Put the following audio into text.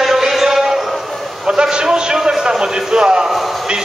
私も塩崎さんも実は民